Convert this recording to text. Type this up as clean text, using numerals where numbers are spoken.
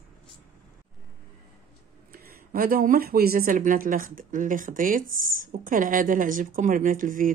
هذا هما الحويجات البنات اللي خديت. وكالعادة لا عجبكم البنات الفيديو.